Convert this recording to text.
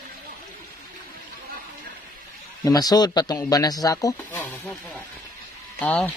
Namasod pa tong uban na sa sako. Oh, masod pa. Ah.